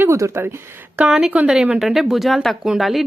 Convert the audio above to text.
కుదురుతుంది. కానీ కొందరు ఏమంటారంటే భుజాలు తక్కువ ఉండాలి,